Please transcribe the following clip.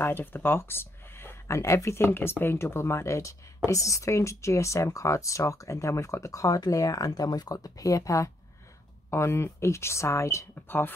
Side of the box, and everything has been double matted. This is 300 GSM cardstock, and then we've got the card layer, and then we've got the paper on each side, apart